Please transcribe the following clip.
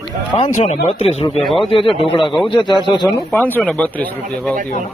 532 રૂપિયા ભાવ થયો છે. ઢોકળા ઘઉં છે 496, 532 રૂપિયા ભાવ થયો.